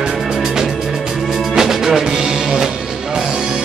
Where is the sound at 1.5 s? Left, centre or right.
Centre.